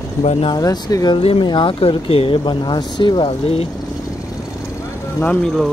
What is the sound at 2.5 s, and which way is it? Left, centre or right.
Speech, left.